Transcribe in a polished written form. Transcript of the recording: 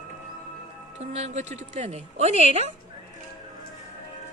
Bunların götürdükleri ne? O ne lan?